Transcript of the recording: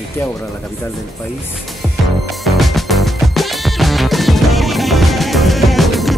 Santiago, para la capital del país.